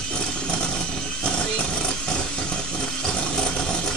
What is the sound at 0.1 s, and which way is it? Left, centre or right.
Vehicle, centre.